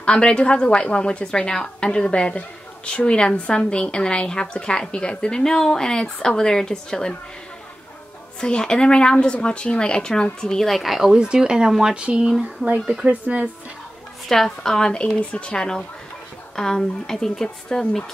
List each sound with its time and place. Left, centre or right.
0.0 s a woman's voice: centre
8.4 s a woman's voice: centre
10.7 s speech: centre
11.1 s speech: centre
13.0 s speech: right
14.3 s speech: centre